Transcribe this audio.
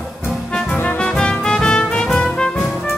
(no speech)